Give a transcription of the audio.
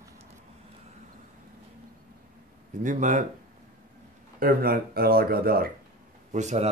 İndi mən evlə əlaqədar bu sənəd.